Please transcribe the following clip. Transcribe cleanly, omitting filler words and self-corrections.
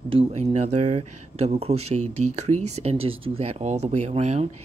Do another double crochet decrease and just do that all the way around.